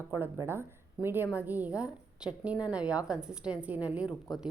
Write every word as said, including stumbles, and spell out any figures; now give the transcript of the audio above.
ಹಾಕ್ಕೊಳ್ಳೋದು ಬೇಡ. ಮೀಡಿಯಮಾಗಿ ಈಗ ಚಟ್ನಿನ ನಾವು ಯಾವ ಕನ್ಸಿಸ್ಟೆನ್ಸಿನಲ್ಲಿ ರುಬ್ಕೋತೀವಿ.